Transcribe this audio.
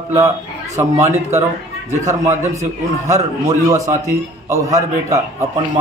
ला सम्मानित करो, जेकर माध्यम से उन हर मोर युवा साथी और हर बेटा अपन।